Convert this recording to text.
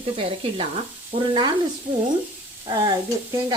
இப்போ இறக்கிடலாம். ஒரு 4 ஸ்பூன் இது தேங்காய்.